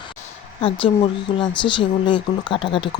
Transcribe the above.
আর যে মুরগিগুলো আনছে সেগুলো এগুলো কাটাকাটি।